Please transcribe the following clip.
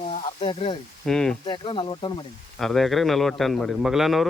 ಅರ್ಧ ಎಕರೆ ರೀ. ಅರ್ಧ ಎಕರೆ 40 ಟನ್ ಮಾಡೀನಿ. ಅರ್ಧ ಎಕರೆಗೆ 40 ಟನ್ ಮಾಡಿರಿ. ಮಗ್ಲಾನವರು.